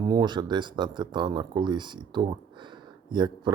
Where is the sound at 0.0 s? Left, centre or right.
Centre.